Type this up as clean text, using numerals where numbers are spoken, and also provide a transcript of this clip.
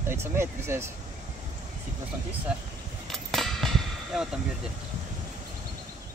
Täitsa meetri sees. Siit tõstan sisse ja võtan pirdi.